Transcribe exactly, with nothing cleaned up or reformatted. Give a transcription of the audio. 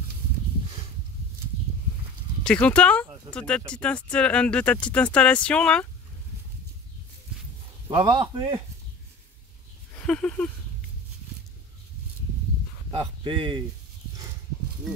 T'es content Ah, de ta petite insta- de ta petite installation là? Ça va, Arpé? Arpé.